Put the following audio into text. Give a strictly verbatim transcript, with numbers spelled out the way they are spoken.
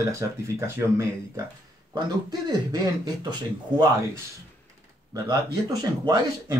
De la certificación médica. Cuando ustedes ven estos enjuagues, ¿verdad? Y estos enjuagues en